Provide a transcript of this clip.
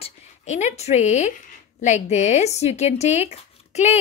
In a tray like this, you can take clay.